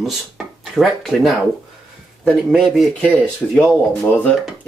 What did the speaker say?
Correctly now, then it may be a case with your lawnmower that